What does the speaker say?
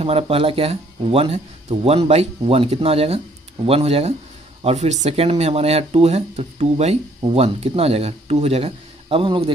हमारा पहला क्या है, 1 है, तो 1 बाई 1 कितना हो जाएगा, 1 हो जाएगा। और फिर सेकंड में हमारे यहाँ 2 है, तो 2 बाई 1 कितना हो जाएगा, 2 हो जाएगा। अब हम लोग।